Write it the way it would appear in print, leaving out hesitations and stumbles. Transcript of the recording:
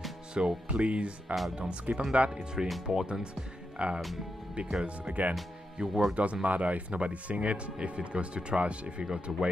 So please don't skip on that. It's really important because, again, your work doesn't matter if nobody's seeing it, if it goes to trash, if it goes to waste.